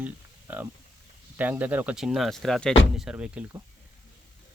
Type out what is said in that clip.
Tank దగ్గర ఒక చిన్న స్క్రాచ్ అయితే ఉంది సార్ వెహికల్కు.